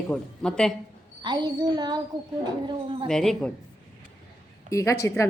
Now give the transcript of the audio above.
Good. ಮತ್ತೆ? 5 4 ಕೂಡಿಸಿದ್ರೆ 9. Very good. ಈಗ ಚಿತ್ರ.